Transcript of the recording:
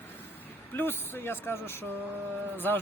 Плюс я скажу, що завжди.